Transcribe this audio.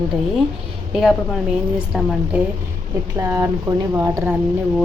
ఉంటాయి. ఇక అప్పుడు మనం ఏం చేస్తామంటే ఇట్లా అనుకొని వాటర్ అన్నీ.